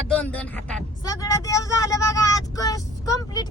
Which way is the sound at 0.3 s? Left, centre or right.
Centre.